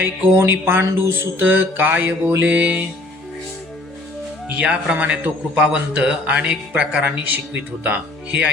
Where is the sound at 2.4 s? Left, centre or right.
Right.